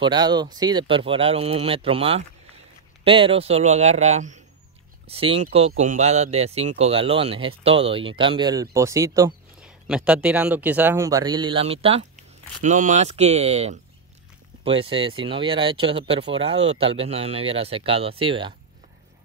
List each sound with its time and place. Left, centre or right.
0.0 s speech: centre